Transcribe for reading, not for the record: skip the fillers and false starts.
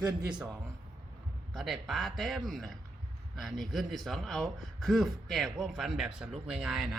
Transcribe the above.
คืนที่สอง ก็ได้ปลาเต็มนะ นี่คืนที่สองเอาคือแก้ความฝันแบบสรุปง่ายๆนะ